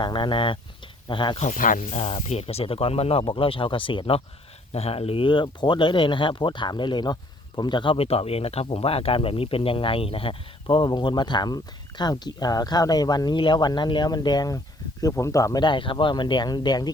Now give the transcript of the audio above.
ๆนานา นะฮะเข้าผ่านเพจเกษตรกรบ้านนอกบอกเล่าชาวเกษตรเนาะ นะฮะหรือโพสต์เลยนะฮะโพสต์ถามได้เลยเนาะผมจะเข้าไปตอบเองนะครับ ผมว่าอาการแบบนี้เป็นยังไงนะฮะเพราะว่าบางคนมาถามข้าวได้วันนี้แล้ววันนั้นแล้วมันแดงคือผมตอบไม่ได้ครับว่ามันแดงแดงที่